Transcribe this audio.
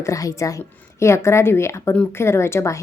राहायचं आहे. हे 11 दिवे आपण मुख्य दरवाजाच्या बाहेर.